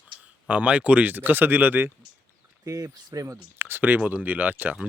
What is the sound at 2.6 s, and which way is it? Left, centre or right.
Speech, right.